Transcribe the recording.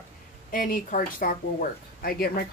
Any cardstock will work. I get my